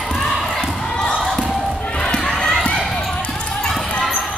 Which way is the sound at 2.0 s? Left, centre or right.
Centre.